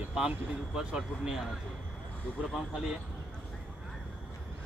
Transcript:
Palm के ऊपर short put नहीं आना चाहिए। तो पूरा पाम खाली है।